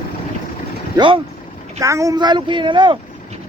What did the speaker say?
โยง กางหุมใส่ลูกพี่หน่อยเร็ว